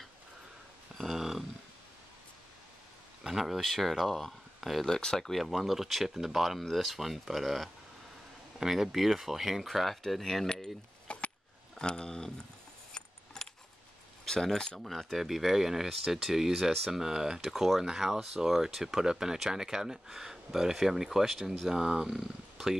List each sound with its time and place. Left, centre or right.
1.0 s a sound: centre
3.3 s speech: centre
4.8 s speech: centre
11.1 s a sound: left
11.8 s a sound: centre
12.9 s keys jangling: centre
14.2 s speech: centre
14.8 s speech: centre
17.1 s speech: centre
17.4 s speech: centre